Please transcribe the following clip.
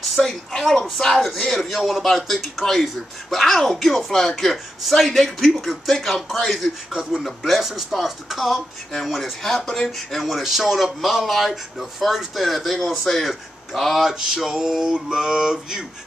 Satan all upside his head if you don't want nobody to think you're crazy. But I don't give a flying care. Satan, people can think I'm crazy because when the blessing starts to come and when it's happening and when it's showing up in my life, the first thing that they're going to say is, God sure love you.